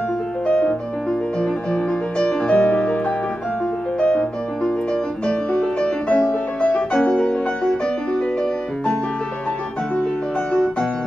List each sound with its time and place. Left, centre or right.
1.4 s music: centre
4.0 s music: centre
7.2 s music: centre